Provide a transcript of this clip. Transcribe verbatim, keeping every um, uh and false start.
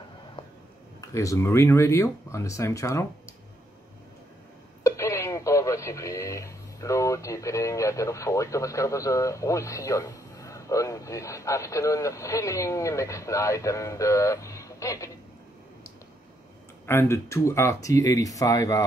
Here's a marine radio on the same channel. Filling progressively, low deepening at four hectopascal over the Roussillon. On this afternoon, filling next night and uh, deepening. And the two R T eighty-five R.